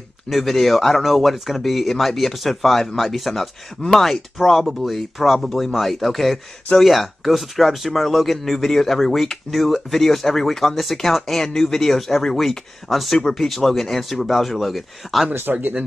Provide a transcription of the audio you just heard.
New video. I don't know what it's going to be. It might be episode 5. It might be something else. Might. Probably. Probably might. Okay? So, yeah. Go subscribe to Super Mario Logan. New videos every week. New videos every week on this account. And new videos every week on Super Peach Logan and Super Bowser Logan. I'm going to start getting into